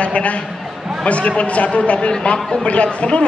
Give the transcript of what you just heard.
Tengah meskipun satu tapi mampu melihat seluruh.